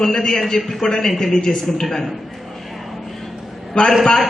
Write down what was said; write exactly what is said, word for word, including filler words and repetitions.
ఉన్నది అని చెప్పి కూడా నేను తెలియజేసుకుంటున్నాను. వారు పార్టీ.